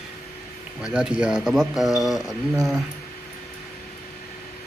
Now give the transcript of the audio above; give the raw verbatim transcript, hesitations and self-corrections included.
Ngoài ra thì các bác ấn.